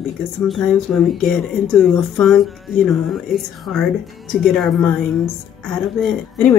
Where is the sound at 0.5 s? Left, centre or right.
Centre.